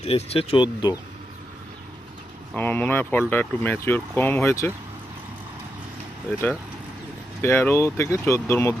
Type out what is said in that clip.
এসছে 14। আমার মনে হয় ফলটা একটু ম্যাচিওর কম হয়েছে। এটা 13 থেকে 14-র মধ্যে।